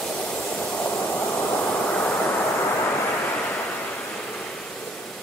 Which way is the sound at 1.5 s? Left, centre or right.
Left.